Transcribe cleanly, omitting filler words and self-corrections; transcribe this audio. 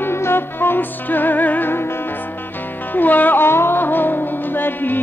The posters were all that he.